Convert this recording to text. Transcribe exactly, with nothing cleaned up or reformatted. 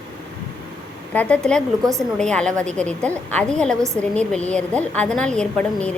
ரத்தத்தில் குளுக்கோஸினுடைய அளவு அதிகரித்தல், அதிக அளவு சிறுநீர் வெளியேறுதல், அதனால் ஏற்படும் நீர்.